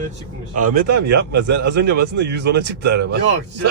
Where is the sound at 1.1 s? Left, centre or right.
Right.